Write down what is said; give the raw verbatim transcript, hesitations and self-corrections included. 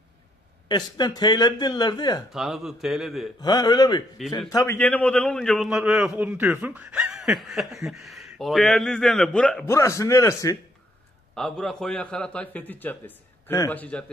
Eskiden T L derlerdi ya. Tanıdı, T L'di. Ha öyle mi? Bilir. Sen tabii yeni model olunca bunları öf, unutuyorsun. Olacak. Değerli izleyenler, bura, burası neresi? Abi bura Konya Karatay Fetih Caddesi. Kırbaşı Caddesi.